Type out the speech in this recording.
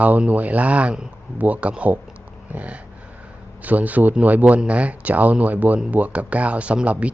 เอาหน่วยล่างบวกกับ6นะ ส่วนสูตรหน่วยบนนะจะเอาหน่วยบนบวกกับ 9สำหรับวิ